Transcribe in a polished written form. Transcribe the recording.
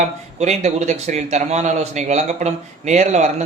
குறைந்த குருதட்சணையில் தரமான ஆலோசனை வழங்கப்படும். நேரில் வரணும்.